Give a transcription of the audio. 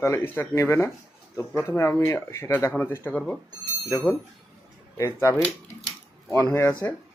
তাহলে স্টার্ট নেবে না। তো প্রথমে আমি সেটা দেখানোর চেষ্টা করব। দেখুন, এই চাবি অন হয়ে আছে।